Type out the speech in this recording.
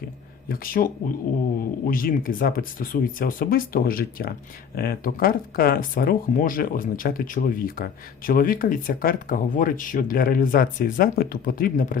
Якщо у жінки запит стосується особистого життя, то картка Сварог може означати чоловіка. Чоловікові ця картка говорить, що для реалізації запиту потрібно.